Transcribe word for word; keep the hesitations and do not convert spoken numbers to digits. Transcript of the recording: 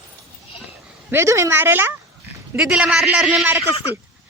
वेदू, मी मारेला दीदीला मारल्यावर मी मारत असते.